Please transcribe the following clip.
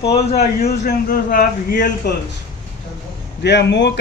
Pearls are used in this are real pearls. They are more.